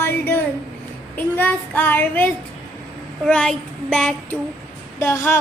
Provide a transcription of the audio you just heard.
All done. Pinga's car whizzed right back to the house.